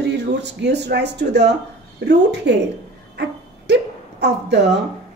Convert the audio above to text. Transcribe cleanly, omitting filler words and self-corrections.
Roots gives rise to the root hair at tip of the